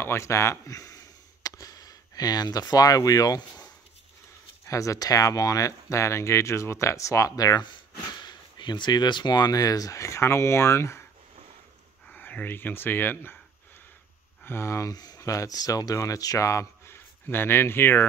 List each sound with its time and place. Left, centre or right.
0.0 s speech: left
4.6 s speech: left
8.2 s speech: left
12.1 s speech: left
14.4 s speech: left
15.1 s speech: left